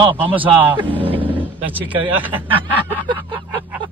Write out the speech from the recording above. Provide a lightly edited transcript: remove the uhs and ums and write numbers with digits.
No, vamos a la chica de...